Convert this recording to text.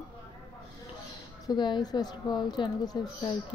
So guys, first of all channel को subscribe.